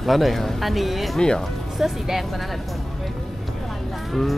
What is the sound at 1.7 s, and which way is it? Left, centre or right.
Speech, centre.